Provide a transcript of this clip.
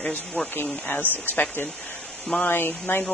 Is working as expected. My 9-volt.